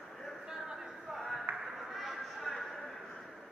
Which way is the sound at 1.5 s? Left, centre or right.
Right.